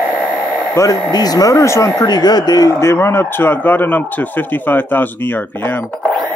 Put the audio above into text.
But these motors run pretty good. They run up to, I've gotten up to 55,000 ERPM.